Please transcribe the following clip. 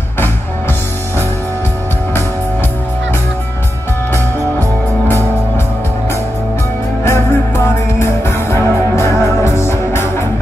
Everybody in the funhouse.